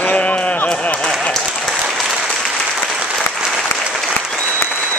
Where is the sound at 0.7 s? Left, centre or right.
Left.